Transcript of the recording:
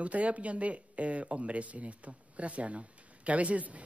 Me gustaría la opinión de hombres en esto. Graciano, que a veces...